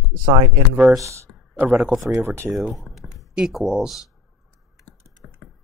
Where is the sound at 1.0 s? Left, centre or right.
Right.